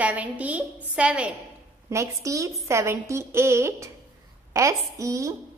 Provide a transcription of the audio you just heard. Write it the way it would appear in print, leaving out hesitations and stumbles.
77. Next is 78. S E.